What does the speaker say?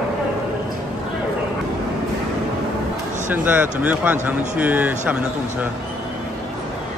现在准备换乘去厦门的动车。